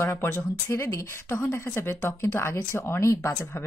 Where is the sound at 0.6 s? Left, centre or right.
Left.